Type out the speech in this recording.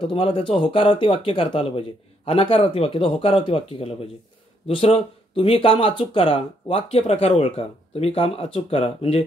तर तुम्हाला त्याचं होकारार्थी वाक्य करता आलं पाहिजे. हा नकारार्थी वाक्य तर होकारार्थी वाक्य केलं पाहिजे. दुसरं, तुम्ही काम अचूक करा, वाक्य प्रकार ओळखा. तुम्ही काम अचूक करा म्हणजे.